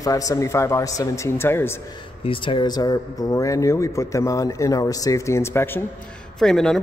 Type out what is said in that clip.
575 R17 tires. These tires are brand new. We put them on in our safety inspection. Frame and under.